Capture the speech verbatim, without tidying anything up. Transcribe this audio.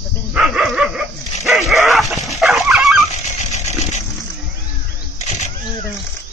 Voilà.